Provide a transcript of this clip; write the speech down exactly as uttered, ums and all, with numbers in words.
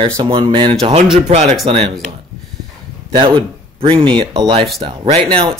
Someone manage a hundred products on Amazon. That would bring me a lifestyle. Right now,